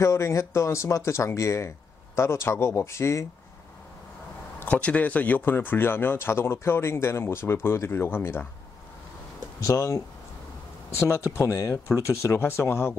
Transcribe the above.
Pairing 했던 스마트 장비에 따로 작업 없이 거치대에서 이어폰을 분리하면 자동으로 pairing 되는 모습을 보여드리려고 합니다. 우선 스마트폰에 블루투스를 활성화하고.